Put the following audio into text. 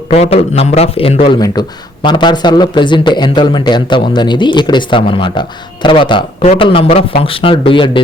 Total number of enrolment, మన పాఠశాలలో present enrolment ఎంత ఉందనేది ఇక్కడ ఇస్తామన్నమాట. తర్వాత total number of functional dual day.